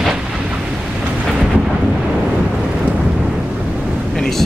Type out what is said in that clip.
And he